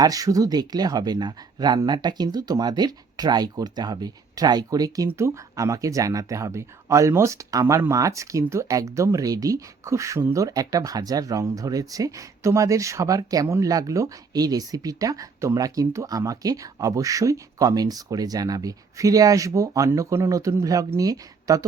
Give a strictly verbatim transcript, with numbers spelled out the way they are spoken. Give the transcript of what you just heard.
আর শুধু দেখলে হবে না, রান্নাটা কিন্তু তোমাদের ট্রাই করতে হবে। ট্রাই করে কিন্তু আমাকে জানাতে হবে। অলমোস্ট আমার মাছ কিন্তু একদম রেডি, খুব সুন্দর একটা ভাজার রং ধরেছে। তোমাদের সবার কেমন লাগলো এই রেসিপিটা তোমরা কিন্তু আমাকে অবশ্যই কমেন্টস করে জানাবে। ফিরে আসবো অন্য কোনো নতুন ভ্লগ নিয়ে। তত।